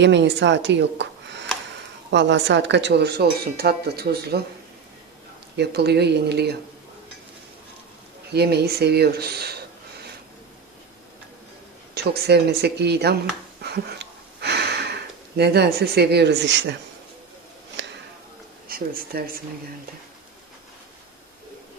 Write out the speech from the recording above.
Yemeğin saati yok. Vallahi saat kaç olursa olsun tatlı tuzlu yapılıyor, yeniliyor. Yemeği seviyoruz. Çok sevmesek iyiydi ama nedense seviyoruz işte. Şurası tersime geldi.